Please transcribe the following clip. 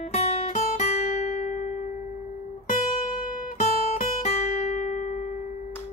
(no speech)